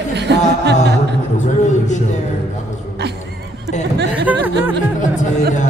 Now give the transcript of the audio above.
It was really good there. That was really fun. At Nickelodeon, we did.